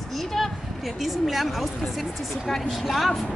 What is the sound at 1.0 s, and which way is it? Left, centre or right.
A woman's voice, centre.